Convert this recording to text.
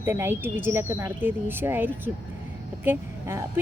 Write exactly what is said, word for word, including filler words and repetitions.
Night വിജിലൊക്കെ നടത്തിയത് ഈശോ ആയിരിക്കും. Okay.